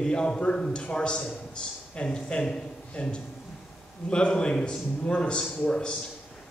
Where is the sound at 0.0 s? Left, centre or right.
Centre.